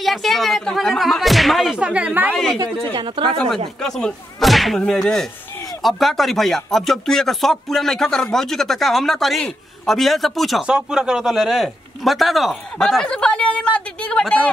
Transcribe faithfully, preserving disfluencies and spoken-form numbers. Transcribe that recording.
या के गए तो हम माई, समझ माई के कुछ जानत का समझ में का समझ का समझ में आई रे? अब का करी भैया, अब जब तू एकर शौक पूरा नहीं करत भौजी के त का हम ना करी? अब यह सब पूछो। शौक पूरा करो तो ले रे। बता दो, बता। हमरा से बोली वाली मत ठीक बटे। बताओ।